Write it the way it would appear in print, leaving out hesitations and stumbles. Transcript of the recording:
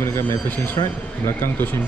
Menggunakan MacPherson strut, belakang torsion.